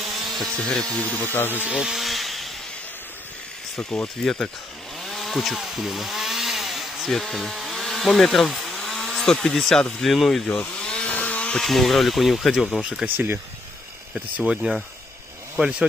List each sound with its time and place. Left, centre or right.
0.0 s tools: centre
0.7 s speech: centre
1.2 s speech: left
1.7 s speech: centre
2.0 s chainsaw: centre
3.7 s speech: centre
5.0 s chainsaw: centre
10.0 s speech: centre
10.4 s chainsaw: centre
11.6 s speech: centre
13.0 s speech: right
14.4 s speech: centre